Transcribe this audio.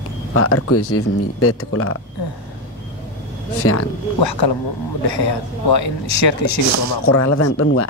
Waa arkoy save me deeta kulaha fiican. Wax kale ma dhexeeyaan, waa in shareka ay sheegayso ma. Qoraaladan dhan waa.